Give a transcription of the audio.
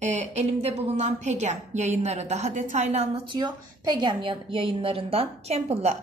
Elimde bulunan Pegem Yayınları daha detaylı anlatıyor. Pegem Yayınlarından Campbell'la